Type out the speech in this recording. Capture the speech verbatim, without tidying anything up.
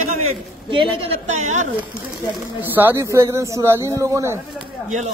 का वेट केले का गत्ता है यार। सारी फ्रेग्रेंस चुरा ली इन लोगों ने। ये लो।